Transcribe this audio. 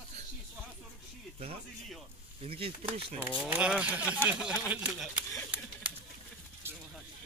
Він такий прушний. О.